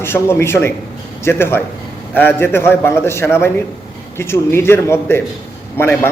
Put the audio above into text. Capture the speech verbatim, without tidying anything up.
জাতিসংঘ মিশনে যেতে হয় যেতে হয় বাংলাদেশ সেনাবাহিনীর কিছু নিজের মধ্যে মানে।